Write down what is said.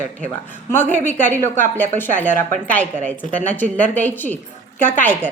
ठेवा. मग हे भिकारी लोक आपल्यापाशी आल्यावर आपण काय करायचं? त्यांना चिल्लर द्यायची का काय करायचं?